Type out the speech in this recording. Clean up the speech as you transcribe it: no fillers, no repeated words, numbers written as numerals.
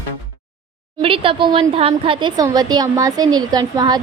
લીંબડી તપોવન ધામ ખાતે સોમવતી અમાસે નીલકંઠ મહાદેવ.